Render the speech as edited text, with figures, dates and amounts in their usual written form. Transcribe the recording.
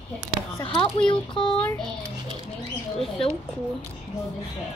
It's a Hot Wheel car. It's so cool.